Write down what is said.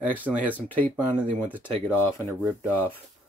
Accidentally had some tape on it. They went to take it off and it ripped off.